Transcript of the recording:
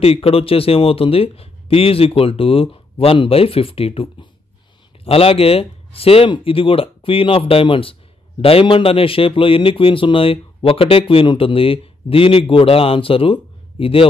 ఇక్కడ వచ్చేసి ఏమవుతుంది? P is equal to 1/52. అలాగే సేమ్ ఇది కూడా queen of diamonds. Diamond అనే షేప్లో ఎన్ని క్వీన్స్ ఉన్నాయి? ఒకటే క్వీన్ ఉంటుంది. దీనికి కూడా ఆన్సరు ఇదే.